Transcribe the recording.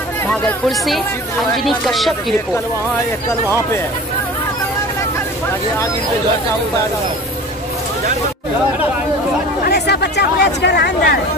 भागलपुर से अंजनी कश्यप की रिपोर्ट। कल वहाँ एक कल वहाँ पे है। आगे आग इन पे जो है काबू पाया जा रहा है। अरे सब बच्चा कर अंदर।